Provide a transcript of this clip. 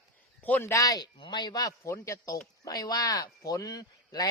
พ่นได้ไม่ว่าฝนจะตกไม่ว่าฝนแ